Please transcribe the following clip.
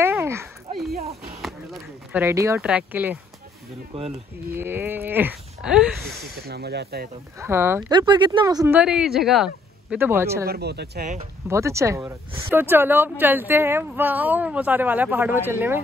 Ready हो track के लिए? बिल्कुल। ये कितना मजा आता है तो। हाँ यार, पर कितना सुंदर है ये जगह, ये तो बहुत अच्छा लगा। बहुत अच्छा है, बहुत अच्छा है। तो चलो अब चलते हैं। वाह, मजा आने वाला है पहाड़ में चलने में।